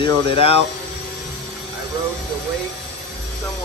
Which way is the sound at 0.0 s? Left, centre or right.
Centre.